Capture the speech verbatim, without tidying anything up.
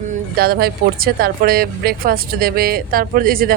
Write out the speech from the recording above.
দাদাভাই পড়ছে, তারপরে ব্রেকফাস্ট দেবে, তারপর এই যে।